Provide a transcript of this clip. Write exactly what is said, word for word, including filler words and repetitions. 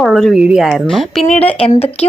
ഉള്ളൊരു വീഡിയോ ആയിരുന്നു. പിന്നീട് എന്തൊക്കെയോ.